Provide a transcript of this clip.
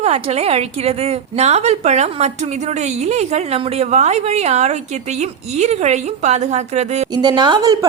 ஆற்றலை அளிக்கிறது. நாவல் பழம் மற்றும் இதனுடைய இலைகள் நம்முடைய வாய்வழி ஆரோக்கியத்தையும் ஈறுகளையும் பாதுகாக்கிறது. இந்த நாவல்